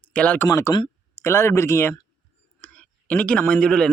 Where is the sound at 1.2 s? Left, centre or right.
Left.